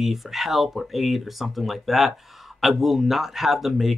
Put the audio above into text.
for help or aid or something like that. I will not have them make